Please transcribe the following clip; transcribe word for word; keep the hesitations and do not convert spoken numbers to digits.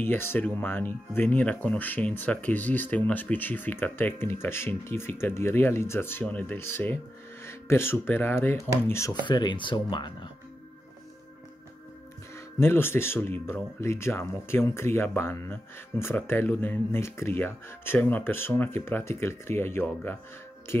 Gli esseri umani venire a conoscenza che esiste una specifica tecnica scientifica di realizzazione del sé per superare ogni sofferenza umana. Nello stesso libro leggiamo che un Kriyaban, un fratello nel, nel Kriya, cioè una persona che pratica il Kriya Yoga, che